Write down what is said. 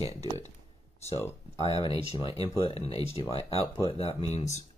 Can't do it. So I have an HDMI input and an HDMI output. That means